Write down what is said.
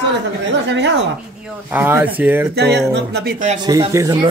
Alrededor, ¿se ha fijado? Ah, es cierto. No, no, ya sí, ¿quién sembró?